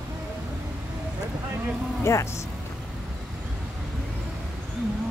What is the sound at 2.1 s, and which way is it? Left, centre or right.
Speech, left.